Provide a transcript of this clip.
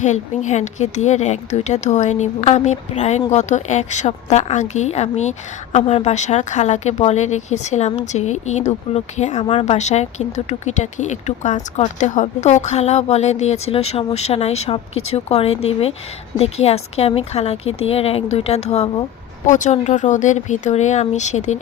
Helping হ্যান্ডকে দিয়ে rack দুইটা ধোয়ায় নিব। আমি প্রায় গত এক সপ্তাহ আগেই আমি আমার বাসার খালাকে বলে রেখেছিলাম যে ঈদ উপলক্ষে আমার বাসায় কিন্তু টুকিটাকি একটু কাজ করতে হবে। তো খালাও বলে দিয়েছিল সমস্যা নাই, সব কিছু করে দিবে। দেখি আজকে আমি খালাকে দিয়ে র্যাক দুইটা ধোয়াবো। প্রচণ্ড রোদের ভিতরে আমি সেদিন